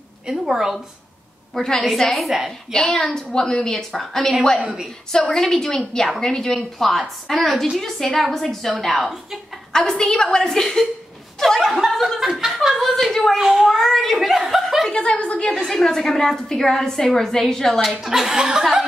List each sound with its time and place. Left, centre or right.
0.3 s a woman's voice: centre
1.5 s a woman's voice: centre
2.7 s a woman's voice: centre
4.6 s a woman's voice: centre
5.3 s a woman's voice: centre
13.4 s a woman's voice: centre
13.7 s speech: centre
14.9 s a woman's voice: left
15.7 s a woman's voice: centre
18.0 s a woman's voice: centre